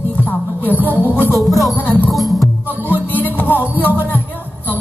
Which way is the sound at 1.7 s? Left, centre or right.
Left.